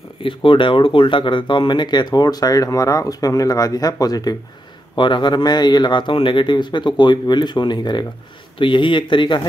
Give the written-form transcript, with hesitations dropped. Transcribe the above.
इसको डायोड को उल्टा कर देता हूँ। मैंने कैथोड साइड हमारा उसमें हमने लगा दिया है पॉजिटिव, और अगर मैं ये लगाता हूँ नेगेटिव इस पर तो कोई भी वैल्यू शो नहीं करेगा। तो यही एक तरीका है।